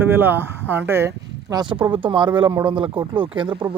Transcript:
అంటే రాష్ట్ర ప్రభుత్వం 6,300 కోట్లు, కేంద్ర ప్రభుత్వం.